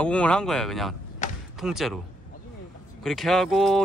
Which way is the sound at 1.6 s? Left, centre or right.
Centre.